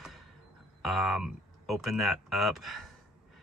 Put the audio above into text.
Open that up.